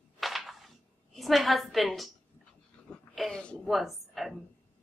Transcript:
He's my husband. Was.